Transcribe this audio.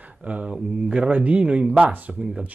un gradino in basso, quindi dal